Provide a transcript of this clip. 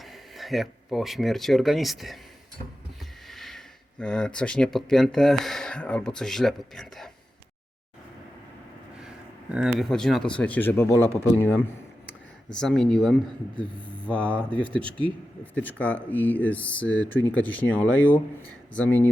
Jak po śmierci organisty. Coś niepodpięte albo coś źle podpięte. Wychodzi na to, słuchajcie, że babola popełniłem. Zamieniłem dwie wtyczki. Wtyczka i z czujnika ciśnienia oleju. Zamieniłem.